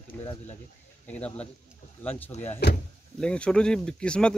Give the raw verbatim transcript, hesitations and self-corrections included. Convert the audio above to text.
कि मेरा भी लगे, लेकिन अब लग, लंच हो गया है। लेकिन छोटू जी किस्मत।